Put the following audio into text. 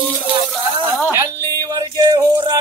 ಎಲ್ಲಿವರೆಗೆ ಹೋರಾಟ?